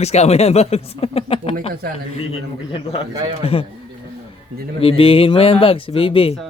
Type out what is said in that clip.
Bags, kamo yan, Bags. Kung may kansana, hindi mo naman ganyan ba? Kaya mo yan, hindi mo na. Hindi naman. Bibihin mo yan, Bags. Baby.